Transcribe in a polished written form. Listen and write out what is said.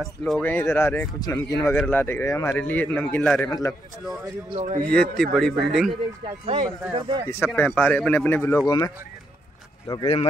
मस्त लोग हैं, इधर आ रहे हैं, कुछ नमकीन वगैरह ला रहे हैं हमारे लिए, नमकीन ला रहे हैं मतलब। ये इतनी बड़ी बिल्डिंग, ये सब पा रहे हैं अपने अपने ब्लॉगों में। लोकेशन।